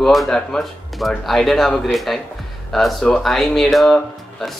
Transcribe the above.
Go out that much, but I did have a great time. So I made a